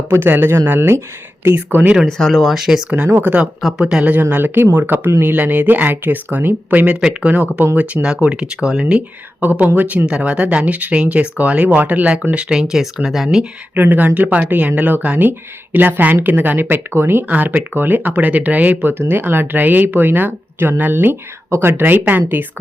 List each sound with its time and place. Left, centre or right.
0.1 s speech: right
1.5 s speech: right
2.0 s speech: centre
3.8 s speech: centre
4.1 s speech: right
7.0 s speech: centre
7.3 s speech: right
8.0 s speech: centre
9.4 s speech: right; by 13.4 s centre
13.7 s speech: right
17.2 s speech: right